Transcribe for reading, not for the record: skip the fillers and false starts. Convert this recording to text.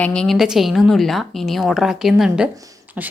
ഹാങ്ങിങ്ങിന്റെ ചെയിനൊന്നുമില്ല, ഇനി ഓർഡർ ആക്കിയെന്നുണ്ട്. പക്ഷേ.